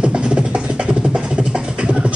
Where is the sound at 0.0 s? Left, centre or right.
Right.